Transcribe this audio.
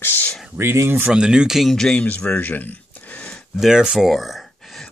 Reading from the New King James Version. Therefore,